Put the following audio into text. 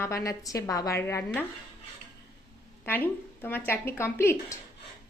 বানাচ্ছে বাবার রান্না। তানি, তোমার চাটনি কমপ্লিট?